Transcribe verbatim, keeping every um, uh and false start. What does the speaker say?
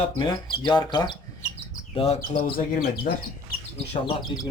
Yapmıyor. Yarka. Daha kılavuza girmediler. İnşallah bir gün.